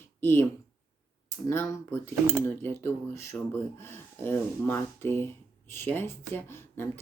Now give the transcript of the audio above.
І нам потрібно для того, щоб мати щастя, нам